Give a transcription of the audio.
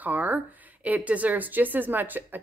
car. It deserves just as much